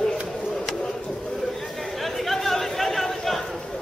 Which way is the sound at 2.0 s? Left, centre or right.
Centre.